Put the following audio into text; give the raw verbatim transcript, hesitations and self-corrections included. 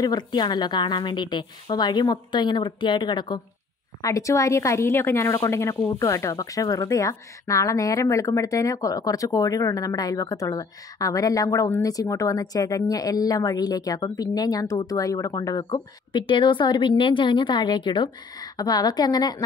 ഒരു വൃത്തിയാണല്ലോ കാണാൻ വേണ്ടിയിട്ടേ. അപ്പോൾ വഴി മൊത്തം ഇങ്ങനെ വൃത്തിയായിട്ട് കിടക്കും. അടിച്ചു വാരിയ കരിയിലൊക്കെ ഞാനിവിടെ കൊണ്ടിങ്ങനെ കൂട്ടുക കേട്ടോ. പക്ഷേ വെറുതെയാ, നാളെ നേരം വെളുക്കുമ്പോഴത്തേന് കുറച്ച് കോഴികളുണ്ട് നമ്മുടെ അയൽവക്കത്തുള്ളത്. അവരെല്ലാം കൂടെ ഒന്നിച്ചിങ്ങോട്ട് വന്ന് ചെകഞ്ഞ് എല്ലാം വഴിയിലേക്കാക്കും. പിന്നെ ഞാൻ തൂത്തുവാരി ഇവിടെ കൊണ്ട് വെക്കും. പിറ്റേ ദിവസം അവർ പിന്നെയും ചെകഞ്ഞ് താഴേക്കിടും. അപ്പോൾ അതൊക്കെ അങ്ങനെ.